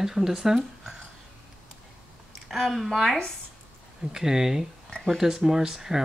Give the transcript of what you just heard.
From the sun? Mars. Okay. What does Mars have?